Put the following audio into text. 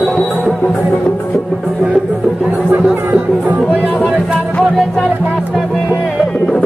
ওই আবার যার ঘরে চার পাঁচটা মেয়ে।